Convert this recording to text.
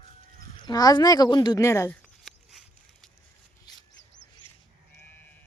आज नाही का कोण दूध नेला आज?